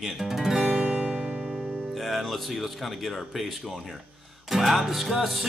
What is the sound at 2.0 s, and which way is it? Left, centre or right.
Speech, centre.